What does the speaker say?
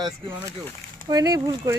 Ice cream আনো কেউ? ওই নেই ভুল করে।